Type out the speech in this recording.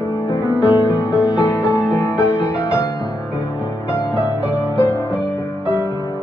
(no speech)